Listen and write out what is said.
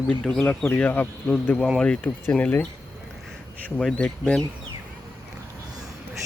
ভিডিওগুলো করিয়া আপলোড দেবো আমার ইউটিউব চ্যানেলে, সবাই দেখবেন।